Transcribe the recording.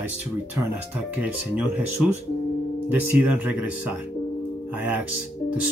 To return, hasta que el Señor Jesús decidan regresar. I ask the